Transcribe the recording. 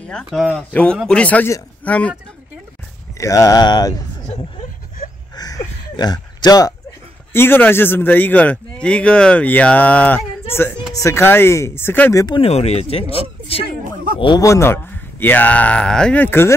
자, 우리 사진 한, 야, 자, 이걸 하셨습니다. 이걸, 이야, 스카이 몇 번이 홀이었지? 5번 홀. 이야, 그거.